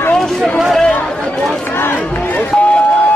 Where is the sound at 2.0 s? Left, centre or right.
Left.